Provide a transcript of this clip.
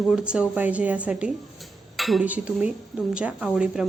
गोड चव पाहिजे यासाठी थोडीशी तुम्ही तुमच्या आवडीप्रमाणे.